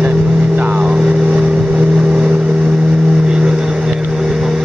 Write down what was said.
在大哦。